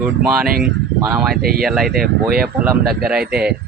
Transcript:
Good morning. మనమైతే ఇవాళ అయితే బోయే పొలం దగ్గర అయితే.